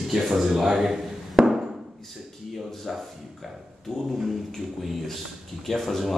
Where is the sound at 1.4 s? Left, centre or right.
Centre.